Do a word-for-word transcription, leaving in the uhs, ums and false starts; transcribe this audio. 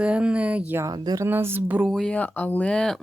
Це не ядерна зброя, але.